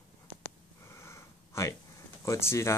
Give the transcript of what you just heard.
はい。こちら。